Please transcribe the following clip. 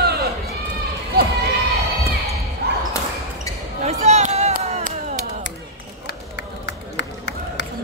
나이스!